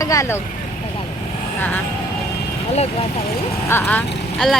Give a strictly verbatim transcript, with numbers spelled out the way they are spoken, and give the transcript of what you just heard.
Tagalog. Tagalog. Ah, અલગ ભાષા હોય. ah, ah.